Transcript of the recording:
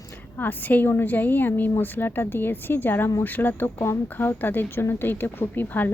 আর সেই অনুযায়ী আমি মশলাটা দিয়েছি। যারা মশলা তো কম খাও তাদের জন্য তো এটা খুবই ভালো।